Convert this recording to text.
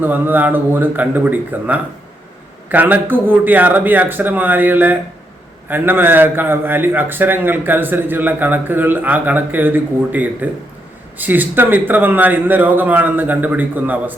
വന്നതാണ് പോലും കണ്ടുപിടിക്കുന്ന കണക്ക് കൂട്ടി അറബി അക്ഷരമാലയിലെ എണ്ണം അക്ഷരങ്ങൾക്കനുസരിച്ചുള്ള കണക്കുകൾ ആ കണക്ക് എഴുതി കൂട്ടിയിട്ട് ശിഷ്ടം ഇത്ര വന്നാൽ ഇന്ന രോഗമാണെന്ന് കണ്ടുപിടിക്കുന്ന അവസ്ഥ.